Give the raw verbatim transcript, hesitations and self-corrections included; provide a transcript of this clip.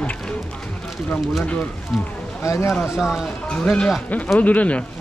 Tiga bulan tuh. Hmm. Kayaknya rasa durian ya. Eh, oh durian ya?